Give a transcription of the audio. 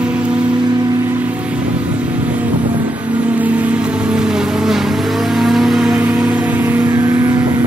(no speech)